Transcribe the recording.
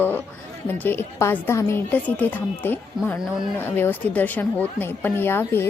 म्हणजे एक 5-10 मिनिटच इथे थांबते, म्हणून व्यवस्थित दर्शन होत नाही. पण यावेळेस.